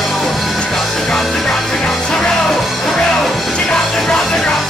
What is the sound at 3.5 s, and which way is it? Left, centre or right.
Music, centre.